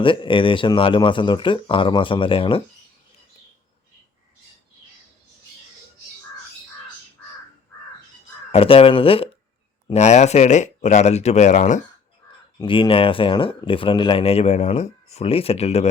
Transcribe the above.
ഏകദേശം 4 മാസം തൊട്ട് 6 മാസം വരെയാണ്. അടുത്ത വരുന്നത് നയാസയുടെ ഒരു adult പെയറാണ്. Green നയാസയാണ്. Different lineage ബേഡാണ്. Fully settled.